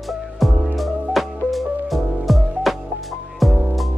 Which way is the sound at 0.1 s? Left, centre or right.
Centre.